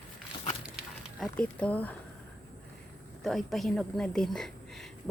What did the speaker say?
At ito ay pahinog na din.